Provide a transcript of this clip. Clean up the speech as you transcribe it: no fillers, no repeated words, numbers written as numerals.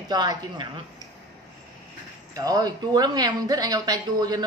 Cho chim ngậm. Trời ơi, chua lắm nghe, mình thích ăn dâu tây chua cho nên.